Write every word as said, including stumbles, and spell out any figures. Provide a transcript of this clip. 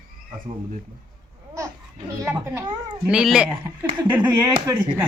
అసలు ముద్దు. నీళ్ళే. అంటే నువ్వు ఏ ఎక్స్పెక్ట్ చేసినావు?